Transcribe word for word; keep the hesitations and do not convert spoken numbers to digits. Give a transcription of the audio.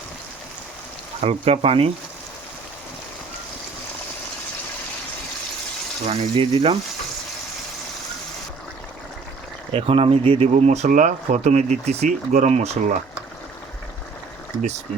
হালকা পানি পানি দিয়ে দিলাম। এখন আমি দিয়ে দেব মশলা। প্রথমে দিতেছি গরম মশলা।